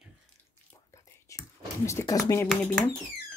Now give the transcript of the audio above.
Amestecați bine, bine, bine.